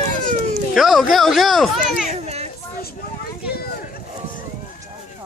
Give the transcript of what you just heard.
Go, go, go!